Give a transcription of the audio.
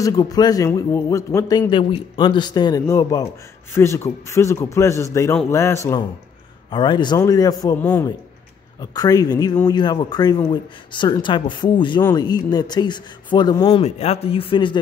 Physical pleasure, and one thing that we understand and know about physical pleasures, they don't last long. All right, it's only there for a moment. A craving, even when you have a craving with certain type of foods, you're only eating that taste for the moment. After you finish that